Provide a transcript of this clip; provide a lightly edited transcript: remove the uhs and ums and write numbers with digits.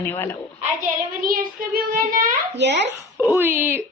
वाला वो। आज 11 इयर्स का भी हो गया ना? यस। ओए।